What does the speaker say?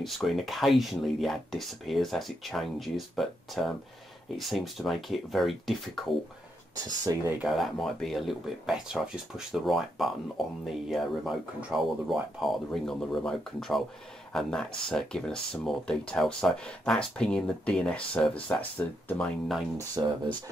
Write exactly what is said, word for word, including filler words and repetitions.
Screen. Occasionally the ad disappears as it changes, but um, it seems to make it very difficult to see. There you go, that might be a little bit better. I've just pushed the right button on the uh, remote control, or the right part of the ring on the remote control, and that's uh, given us some more detail. So that's pinging the D N S servers, that's the domain name servers.